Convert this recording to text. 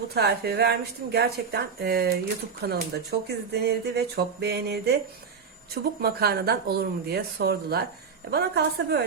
Bu tarifi vermiştim. Gerçekten YouTube kanalımda çok izlenildi ve çok beğenildi. Çubuk makarnadan olur mu diye sordular. Bana kalsa böyle.